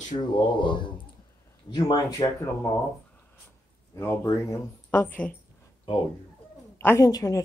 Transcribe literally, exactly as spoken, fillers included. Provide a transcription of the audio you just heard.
Through all of them. Do you mind checking them off? And I'll bring them. Okay. Oh, you. I can turn it.